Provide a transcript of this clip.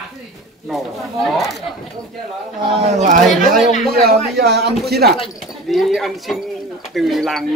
Nỏ. Là hai ông đi ăn xin à? Đi ăn xin từ làng.